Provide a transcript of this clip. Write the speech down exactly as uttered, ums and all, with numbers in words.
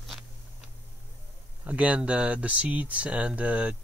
Again, the, the seats and the